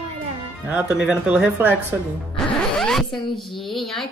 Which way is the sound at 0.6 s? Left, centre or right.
Centre.